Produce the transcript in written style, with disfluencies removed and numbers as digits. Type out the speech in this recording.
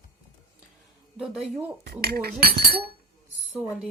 Додаю ложечку солі.